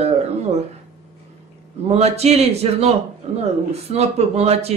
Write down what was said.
Ну, молотили зерно, ну, снопы молотили.